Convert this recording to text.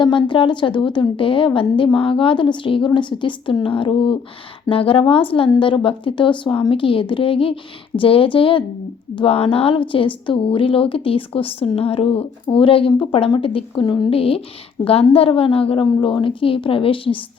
మంత్రాలు చదువుతుంటే వంది మాగాదులు శ్రీగురుని స్తుతిస్తున్నారు. నగరవాసులందరూ భక్తితో స్వామికి ఎదురేగి జయ జయ ధ్వానాలు చేస్తూ ఊరిలోకి తీసుకొస్తున్నారు. ఊరేగింపు పడమటి దిక్కు నుండి గాంధర్వ నగరంలోనికి ప్రవేశిస్తుంది.